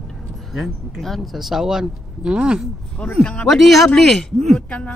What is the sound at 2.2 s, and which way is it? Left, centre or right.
Speech, centre.